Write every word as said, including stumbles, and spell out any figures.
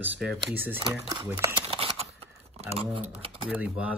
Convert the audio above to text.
Spare pieces here, which I won't really bother.